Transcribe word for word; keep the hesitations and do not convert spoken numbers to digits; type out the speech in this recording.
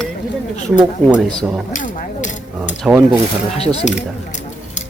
수목공원에서 어, 자원봉사를 하셨습니다.